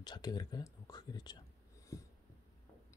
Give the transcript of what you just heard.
작게 그릴까요? 너무 크게 그렸죠.